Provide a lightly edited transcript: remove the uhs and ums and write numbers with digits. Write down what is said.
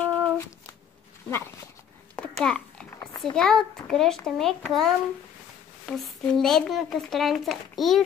Маркер. Така, сега отгръщаме към последната страница и